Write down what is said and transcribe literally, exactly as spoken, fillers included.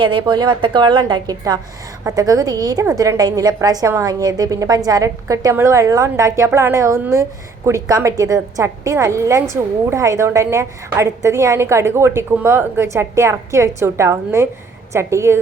അതേപോലെ വത്തക്ക വെള്ളം ഉണ്ടാക്കിയിട്ടാ. വത്തക്കക്ക് തീരെ മധുരം ഉണ്ടായിരുന്നില്ല ഇപ്രാവശ്യം വാങ്ങിയത്. പിന്നെ പഞ്ചാര ഒക്കെ ഇട്ട് നമ്മൾ വെള്ളം ഉണ്ടാക്കിയപ്പോഴാണ് ഒന്ന് കുടിക്കാൻ പറ്റിയത്. ചട്ടി നല്ല ചൂടായതുകൊണ്ട് തന്നെ അടുത്തത് ഞാൻ കടുക് പൊട്ടിക്കുമ്പോൾ ചട്ടി ഇറക്കി വെച്ചു കേട്ടോ. ഒന്ന് ചട്ടി.